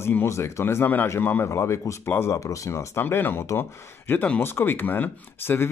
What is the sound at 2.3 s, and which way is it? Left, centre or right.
Speech, left.